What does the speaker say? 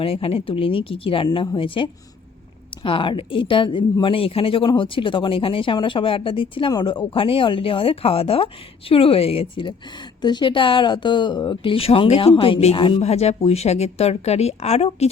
এখানে তুলিনি কী কী রান্না হয়েছে। আর এটা মানে এখানে যখন হচ্ছিল তখন এখানে এসে আমরা সবাই আড্ডা দিচ্ছিলাম, আর ওখানেই অলরেডি আমাদের খাওয়া দাওয়া শুরু হয়ে গেছিলো। তো সেটা আর অত ক্লিপ সঙ্গে কিন্তু বেগুন ভাজা, পুঁই শাকের তরকারি, আরও কিছু।